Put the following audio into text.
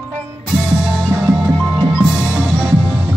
(no speech)